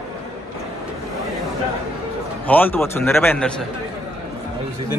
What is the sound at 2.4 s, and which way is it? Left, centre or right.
A man's voice, centre.